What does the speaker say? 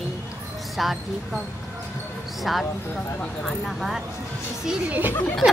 शादी का बहाना है, इसीलिए।